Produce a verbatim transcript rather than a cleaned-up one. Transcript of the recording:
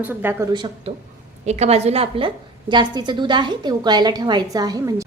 सुद्धा करू शकतो. एका बाजूला आपलं जास्तीचं दूध आहे ते उकळायला ठेवायचं आहे. म्हणजे.